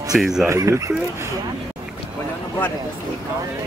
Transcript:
Će izađete. Bolje ono gore da slika.